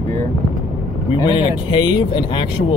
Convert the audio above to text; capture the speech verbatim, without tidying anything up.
Beer. We went in a cave, an actual